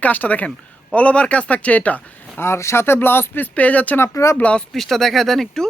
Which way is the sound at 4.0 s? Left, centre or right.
Left.